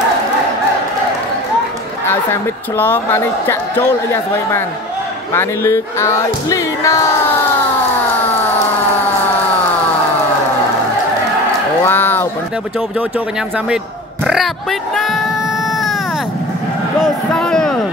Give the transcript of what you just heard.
ឲ្យសាមីតឆ្លងបាទនេះចាក់ចូលអាយ៉ាសវ័យបានបាទនេះលើកឲ្យលីណាវ៉ាវប៉ុន្តែបញ្ចូលចូលកញ្ញាំសាមីតរ៉ាពីតណាកូសល។